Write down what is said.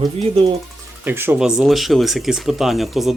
Відео. Якщо у вас залишились якісь питання, то